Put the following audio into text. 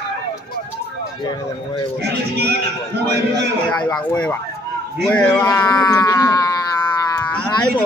Viene de nuevo. Ahí va Hueva. Hueva. Ahí.